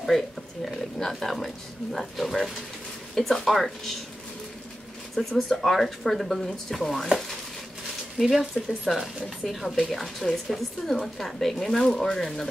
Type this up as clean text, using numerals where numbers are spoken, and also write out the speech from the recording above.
Right up to here, like not that much left over. It's an arch. So it's supposed to arch for the balloons to go on. Maybe I'll set this up and see how big it actually is, because this doesn't look that big. Maybe I will order another.